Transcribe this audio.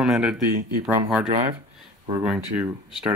Formatted the EEPROM hard drive. We're going to start